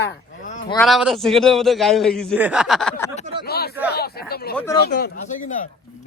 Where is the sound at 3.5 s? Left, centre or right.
Left.